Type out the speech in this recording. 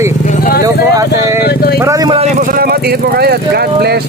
Hello po, ate. Maraming maraming po salamat. Ingat po kayo at God bless.